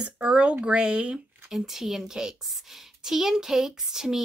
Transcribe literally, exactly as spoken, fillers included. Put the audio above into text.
Earl Grey and Tea and Cakes. Tea and Cakes to me.